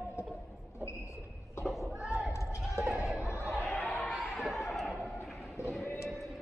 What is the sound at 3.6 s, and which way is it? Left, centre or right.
Basketball bounce, left.